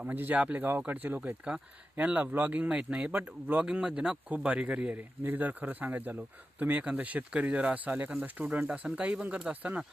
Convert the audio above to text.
म्हणजे जे आपल्या गावाकडचे लोक आहेत का, यांना व्लॉगिंग माहीत नाही. बट व्लॉगिंगमध्ये ना खूप भारी करिअर आहे. मी जर खरं सांगायचं झालो, तुम्ही एखादा शेतकरी जर असाल, एखादा स्टुडंट असाल, काही पण करत असताना.